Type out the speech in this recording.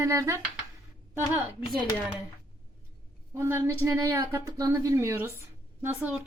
Daha güzel yani. Onların içine ne yağ kattıklarını bilmiyoruz. Nasıl.